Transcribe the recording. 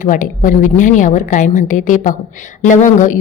वाटेल, पण विज्ञान यावर काय म्हणते ते पाहू. लवंग.